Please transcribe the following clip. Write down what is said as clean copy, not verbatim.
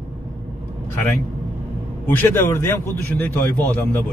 Qarang, o'sha davrda ham xuddi shunday toifa odamlar bo'lgan.